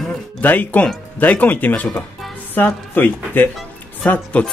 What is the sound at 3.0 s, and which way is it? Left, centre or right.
Speech, left.